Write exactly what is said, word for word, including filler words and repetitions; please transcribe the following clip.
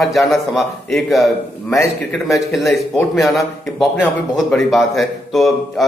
जाना, समा एक match, cricket match खेलना, स्पोर्ट में आना, ये अपने आप में बहुत बड़ी बात है। तो।